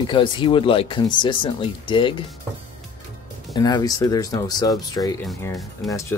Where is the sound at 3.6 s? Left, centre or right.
Centre.